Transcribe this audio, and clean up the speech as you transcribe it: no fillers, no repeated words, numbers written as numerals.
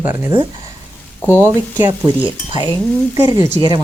പറഞ്ഞത് കോവയ്ക്ക പൊരിയൽ ഭയങ്കര രുചികരമാണ്.